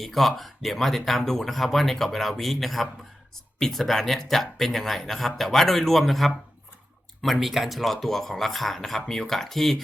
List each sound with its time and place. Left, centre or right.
0.0 s speech: centre